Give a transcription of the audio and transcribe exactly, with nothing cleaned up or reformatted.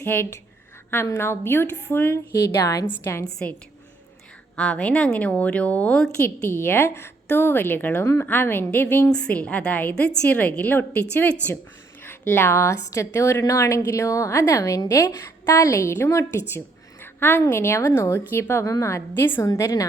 Head. "I am now beautiful," he danced and said. അവൻ അങ്ങനെ ഓരോ കിട്ടിയ തൂവലുകളും അവന്റെ വിങ്സിൽ, അതായത് ചിറകിൽ ഒട്ടിച്ചു വെച്ചു. ലാസ്റ്റത്തെ ഒരെണ്ണമാണെങ്കിലോ അതവന്റെ തലയിലും ഒട്ടിച്ചു. അങ്ങനെ അവൻ നോക്കിയപ്പോൾ അവൻ അതിസുന്ദരനായി.